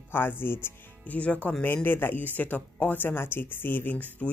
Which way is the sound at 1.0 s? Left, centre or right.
Left.